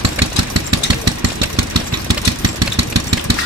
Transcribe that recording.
(no speech)